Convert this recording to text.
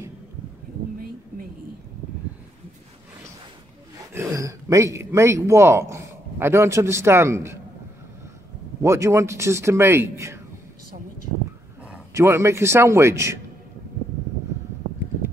It will make me. Make what? I don't understand. What do you want us to make? A sandwich. Do you want to make a sandwich?